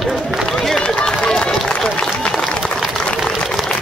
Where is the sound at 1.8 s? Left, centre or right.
Left.